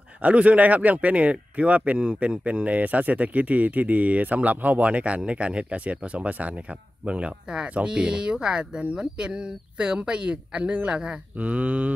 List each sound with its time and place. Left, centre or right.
0.2 s speech: right